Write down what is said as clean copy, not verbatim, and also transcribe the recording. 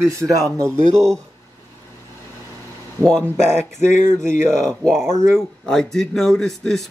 Is it on the little one back there, the Uaru? I did notice this